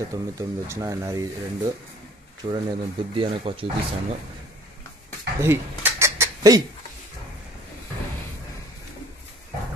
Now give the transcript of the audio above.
9 9 వచ్చినాయన్నారు ఈ రెండు. చూడండి, నేను బుద్ధి అనుకో చూపిస్తాను. హెయ్.